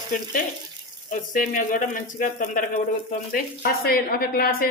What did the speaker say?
ఉంటే సేమియా కూడా మంచిగా తొందరగా ఉడుకుతుంది. ఒక గ్లాస్.